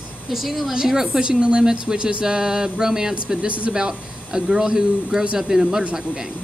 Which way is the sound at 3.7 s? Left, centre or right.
Centre.